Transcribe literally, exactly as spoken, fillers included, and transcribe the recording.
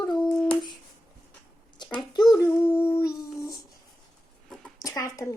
Çıkartıyoruz. Çıkarttım.